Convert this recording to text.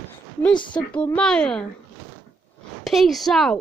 Mr. Blamire. Peace out.